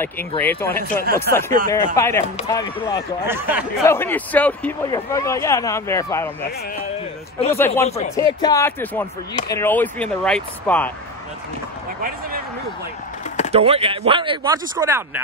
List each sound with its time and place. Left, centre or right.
0.0 s speech: centre
1.3 s speech: right
2.0 s speech: centre
3.3 s speech: centre
3.8 s speech: centre
7.3 s speech: centre
13.5 s speech: centre